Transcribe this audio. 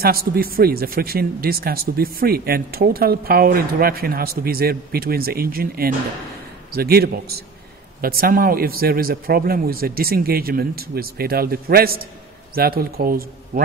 Has to be free. The friction disc has to be free, and total power interaction has to be there between the engine and the gearbox. But somehow, if there is a problem with the disengagement with pedal depressed, that will cause.